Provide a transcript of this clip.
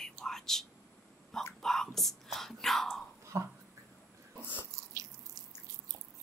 We watch mukbangs. No. Fuck.